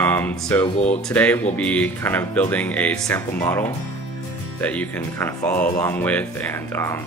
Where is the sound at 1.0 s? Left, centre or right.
Centre.